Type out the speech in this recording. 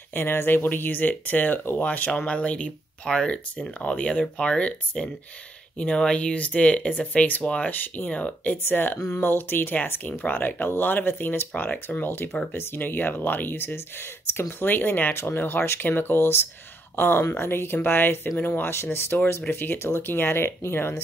And I was able to use it to wash all my lady parts and all the other parts. And, you know, I used it as a face wash. You know, it's a multitasking product. A lot of Athena's products are multi-purpose. You know, you have a lot of uses. It's completely natural, no harsh chemicals. I know you can buy Feminine Wash in the stores, but if you get to looking at it, you know, in the